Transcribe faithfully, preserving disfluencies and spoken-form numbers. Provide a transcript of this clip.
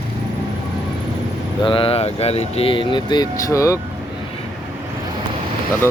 যারা গাড়িটি নিতে ইচ্ছুক তারা।